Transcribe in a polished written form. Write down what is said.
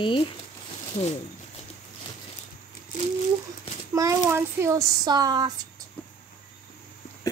Home. Ooh, my one feels soft.